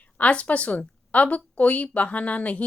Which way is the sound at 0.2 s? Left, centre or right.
Left.